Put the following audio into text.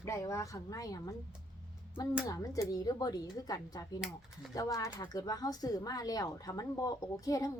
ได้ว่าข้างในอะมันเนื้อมันจะดีหรือบ่ดีคือกันจ้ะพี่น้อง แต่ว่าถ้าเกิดว่าเราซื้อมาแล้วถ้ามันบ่โอเคทั้ง